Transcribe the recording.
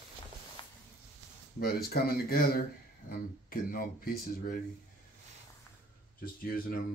But it's coming together. I'm getting all the pieces ready. Just using them.